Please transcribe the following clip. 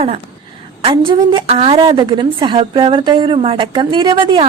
അഞ്ജുവിന്റെ ആരാധകരും സഹപ്രവർത്തകരുമടക്കം നിരവധി